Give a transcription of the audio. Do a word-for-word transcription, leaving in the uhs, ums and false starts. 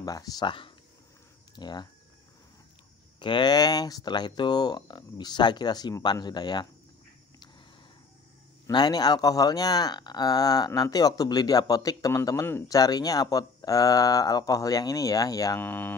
Basah ya. Oke, setelah itu bisa kita simpan sudah ya. Nah, ini alkoholnya eh, nanti waktu beli di apotik teman-teman carinya apot, eh, alkohol yang ini ya, yang